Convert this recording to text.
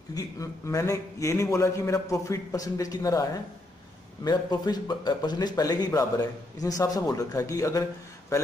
क्योंकि मैंने ये नहीं बोला कि मेरा प्रॉफिट परसेंटेज कितना रहा है, मेरा प्रॉफिट परसेंटेज पहले के ही बराबर है। इसने साफ साफ बोल रखा है कि अगर पहले।